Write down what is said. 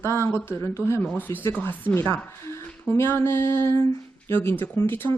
간단한 것들은 또 해 먹을 수 있을 것 같습니다. 보면은 여기 이제 공기청.